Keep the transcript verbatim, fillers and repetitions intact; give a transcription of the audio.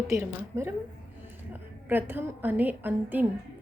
તેરમાં, બરાબર? પ્રથમ અને અંતિમ.